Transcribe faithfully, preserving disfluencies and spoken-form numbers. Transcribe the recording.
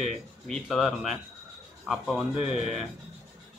வீட்டில் தான் இருந்தேன். அப்போ வந்து.